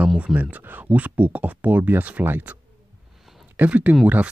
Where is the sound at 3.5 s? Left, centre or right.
Right.